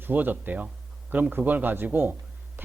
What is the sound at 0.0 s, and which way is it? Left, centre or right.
Speech, right.